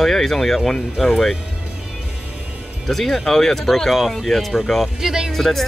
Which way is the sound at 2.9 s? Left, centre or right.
Centre.